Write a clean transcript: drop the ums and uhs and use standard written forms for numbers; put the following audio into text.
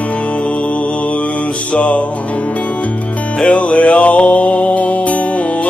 Saw hell they all.